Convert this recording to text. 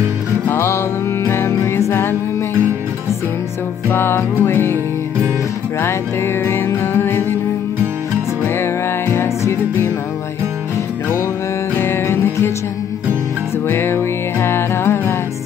All the memories that we made seem so far away. Right there in the living room is where I asked you to be my wife. And over there in the kitchen is where we had our last.